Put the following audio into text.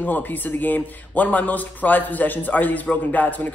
Home a piece of the game. One of my most prized possessions are these broken bats. When it